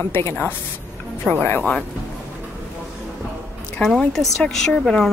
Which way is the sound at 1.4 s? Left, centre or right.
Left.